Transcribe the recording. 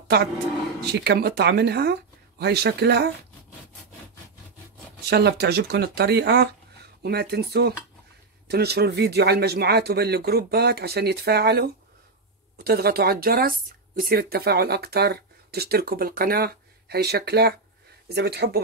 قطعت شي كم قطعة منها وهي شكلها. إن شاء الله بتعجبكم الطريقة، وما تنسوا تنشروا الفيديو على المجموعات وبالجروبات عشان يتفاعلوا، وتضغطوا على الجرس ويصير التفاعل أكتر، وتشتركوا بالقناة. هي شكلها. إذا بتحبوا.